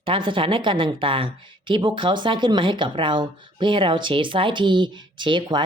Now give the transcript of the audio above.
ตามสถานการณ์ต่างๆ ที่พวกเขาสร้างขึ้นมาให้กับเรา เพื่อให้เราเฉซ้ายที เฉขวา